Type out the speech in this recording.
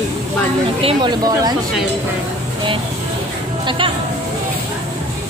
Oke, boleh bawa lunch. Oke. Kakak.